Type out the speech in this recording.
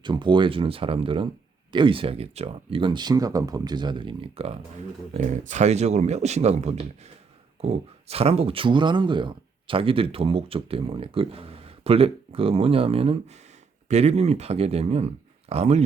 좀 보호해주는 사람들은 깨어 있어야겠죠. 이건 심각한 범죄자들이니까. 예, 사회적으로 매우 심각한 범죄. 그 사람 보고 죽으라는 거예요. 자기들이 돈 목적 때문에. 그 블랙 그 뭐냐면은 베릴륨이 파괴되면 암을